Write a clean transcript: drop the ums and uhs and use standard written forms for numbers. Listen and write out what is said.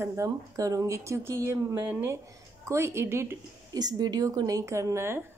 ख़त्म करूँगी, क्योंकि ये मैंने कोई एडिट इस वीडियो को नहीं करना है।